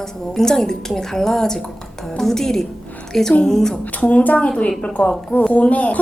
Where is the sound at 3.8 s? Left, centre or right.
Left.